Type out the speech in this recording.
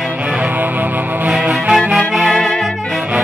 (no speech)